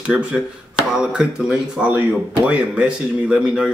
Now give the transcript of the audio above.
Description. Follow, click the link, follow your boy, and message me. Let me know.